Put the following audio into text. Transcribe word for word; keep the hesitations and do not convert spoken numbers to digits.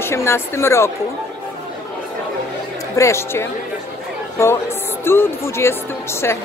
Osiemnastym roku wreszcie po stu dwudziestu trzech.